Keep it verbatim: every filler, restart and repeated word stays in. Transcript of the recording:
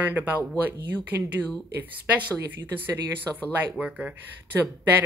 About what you can do, if, especially if you consider yourself a light worker, to better.